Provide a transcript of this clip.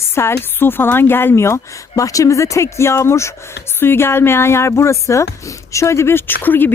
Sel, su falan gelmiyor. Bahçemize tek yağmur suyu gelmeyen yer burası. Şöyle bir çukur gibi.